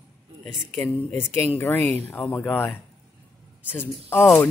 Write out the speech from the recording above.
It's getting green. Oh my God. It says, oh.